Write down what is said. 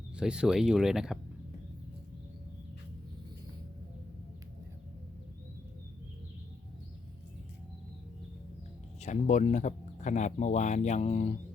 สวยๆอยู่เลยนะครับ ชั้นบนนะครับ ขนาดเมื่อวานยัง